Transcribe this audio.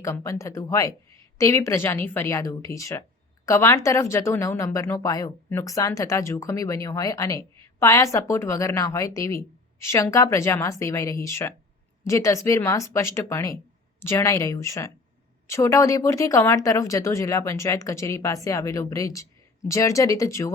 કંપન થતું હોય તેવી પ્રજાની ફરિયાદો ઉઠી છે. કવાંટ તરફ જતો 9 નંબરનો પાયો નુકસાન થતાં જોખમી બન્યો હોય અને પાયા સપોર્ટ વગરના હોય તેવી શંકા પ્રજામાં સેવાઈ રહી છે, જે તસવીરમાં સ્પષ્ટપણે જણાઈ રહ્યું છે. છોટાઉદેપુરથી કવાંટ તરફ જતો જિલ્લા પંચાયત કચેરી પાસે આવેલો બ્રિજ જર્જરિત જોવા.